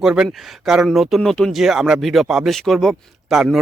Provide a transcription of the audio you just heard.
করবেন, কারণ নতুন নতুন যে আমরা ভিডিও পাবলিশ করব তার।